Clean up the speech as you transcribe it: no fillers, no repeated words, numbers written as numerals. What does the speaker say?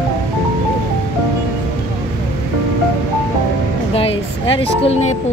Guys, air school ne pu.